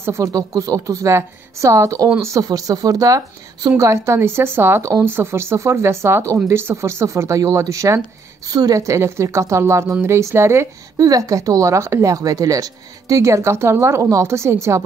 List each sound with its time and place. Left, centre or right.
0.0 s speech: right
0.3 s speech: right
2.4 s speech: right
8.5 s speech: right
11.0 s speech: right